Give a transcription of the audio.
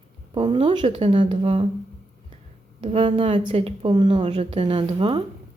Помножити на 2. 12 помножити на 2.